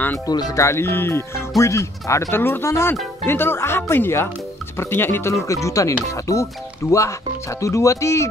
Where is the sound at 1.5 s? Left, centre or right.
Left.